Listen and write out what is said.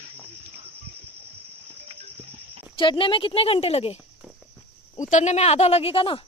चढ़ने में कितने घंटे लगे? उतरने में आधा लगेगा ना?